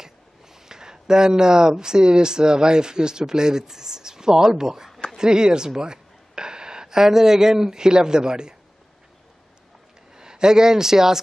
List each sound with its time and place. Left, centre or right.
0.0 s speech: centre
10.1 s speech: right